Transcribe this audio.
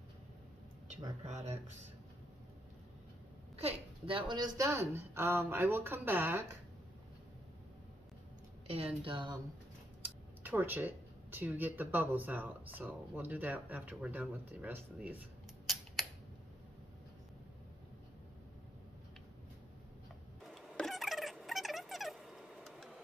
to my products. Okay, that one is done. I will come back and torch it to get the bubbles out. So we'll do that after we're done with the rest of these.